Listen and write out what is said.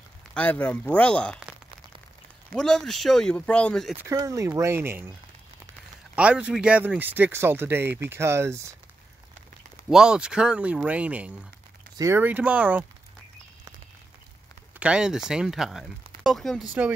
I have an umbrella. Would love to show you, but problem is it's currently raining. I was be gathering sticks all today because while it's currently raining, see everybody tomorrow. Kind of the same time. Welcome to Snowy.